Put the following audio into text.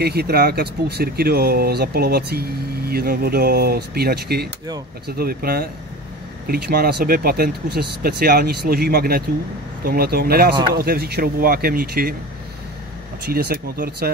Chytrák a cpou sirky do zapalovací nebo do spínačky, jo. Tak se to vypne. Klíč má na sobě patentku se speciální složí magnetů v tomhletom. Nedá se to otevřít šroubovákem ničím. A přijde se k motorce.